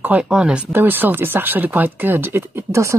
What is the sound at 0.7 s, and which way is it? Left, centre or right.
Speech, right.